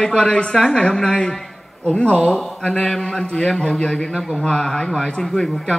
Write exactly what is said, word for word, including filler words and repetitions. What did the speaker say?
Qua đây sáng ngày hôm nay ủng hộ anh em, anh chị em hậu duệ Việt Nam Cộng Hòa hải ngoại, xin quý vị một trăm.